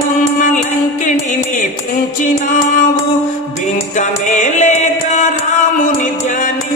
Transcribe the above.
ఉన్న లంకిణిని తుంచినావు, బింకమే లేక రాముని ధ్యాని.